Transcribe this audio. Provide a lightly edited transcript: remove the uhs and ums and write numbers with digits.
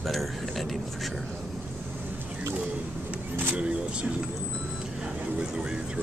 Better ending for sure. Do you need any off-season work? The way you throw?